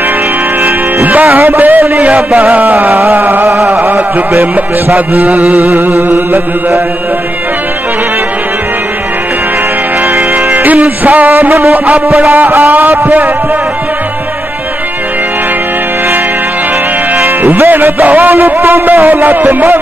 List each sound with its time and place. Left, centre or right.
1.3 s music: right
10.3 s music: right
17.1 s music: right